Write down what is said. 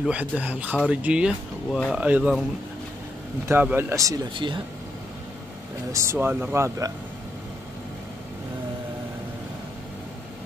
الوحدة الخارجية، وأيضا نتابع الأسئلة فيها. السؤال الرابع.